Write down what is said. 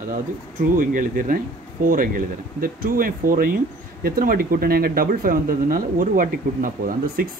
அதாவது 2 இங்கே எழுதிடுறேன், 4 இங்கே எழுதுறேன். இந்த 2ஐயும் 4ஐயும் எத்தனை வாட்டி கூட்டினா, எங்கள் 55 வந்ததுனால ஒரு வாட்டி கூட்டினா போதும். அந்த 6.